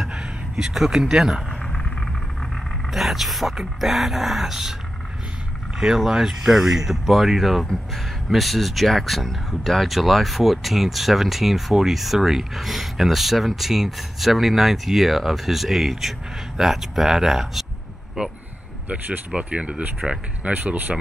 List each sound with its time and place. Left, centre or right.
0.0 s a sound: centre
0.7 s speech: centre
1.7 s a sound: centre
2.5 s speech: centre
5.8 s speech: centre
18.2 s speech: centre